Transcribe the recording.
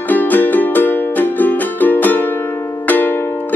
(no speech)